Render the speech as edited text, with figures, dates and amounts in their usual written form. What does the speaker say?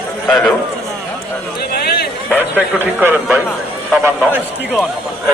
Hello, ভয়েসটা একটু ঠিক করেন ভাই, সামান্য।